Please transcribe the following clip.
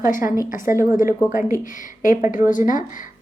అవకాశాన్ని అసలు వదులుకోకండి. రేపటి రోజున.